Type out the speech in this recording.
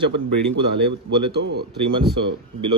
अपन breeding को डाले बोले तो 3 मंथ्स बिलो।